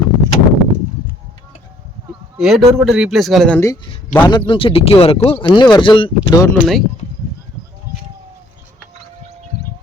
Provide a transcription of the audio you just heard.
ఏ door కూడా replace కాలేదండి. Bonnet నుంచి డిక్కీ వరకు అన్ని ఒరిజినల్ డోర్లు ఉన్నాయి.